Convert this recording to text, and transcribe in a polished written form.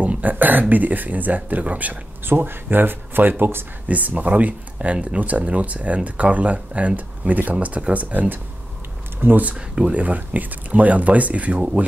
From PDF in the Telegram channel. So you have 5 books, this Maghrabi and Notes and Notes and Carla and Medical Masterclass and notes you will ever need. My advice, if you will